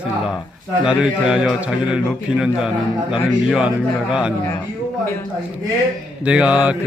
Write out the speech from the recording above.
나를 대하여 자기를 높이는 자는 나를 미워하는 자가 아닌가. 내가.